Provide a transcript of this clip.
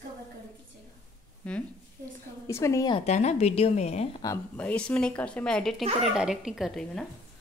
Cover कर दीजिएगा। इसमें नहीं आता है ना वीडियो में, अब इसमें नहीं कर सकते, मैं एडिट नहीं कर रही, डायरेक्ट नहीं कर रही हूँ ना।